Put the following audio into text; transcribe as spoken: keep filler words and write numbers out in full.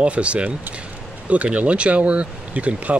Office in. Look, on your lunch hour, you can pop.